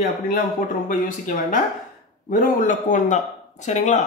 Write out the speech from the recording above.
அப்படின்லாம் போட்டு ரொம்ப யோசிக்க வேண்டாம், வெறும் உள்ள கோன் தான், சரிங்களா?